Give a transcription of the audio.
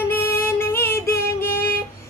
नहीं देंगे।